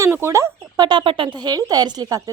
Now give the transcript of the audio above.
ಕೂಡ ಪಟಾಪಟ್ ಅಂತ ಹೇಳಿ ತಯಾರಿಸಲಿಕ್ಕಾಗ್ತದೆ.